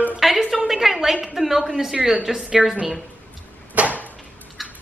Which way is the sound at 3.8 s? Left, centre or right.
Right.